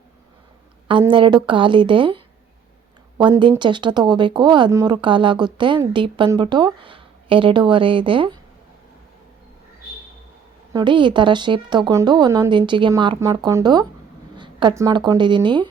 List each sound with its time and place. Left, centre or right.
1.1 s speech: centre
10.7 s speech: centre